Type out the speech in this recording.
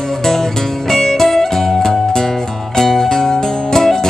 (no speech)